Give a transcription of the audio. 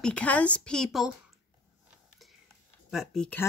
Because